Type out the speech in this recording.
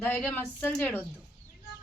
ధైర్యం అస్సలు చేయడొద్దు.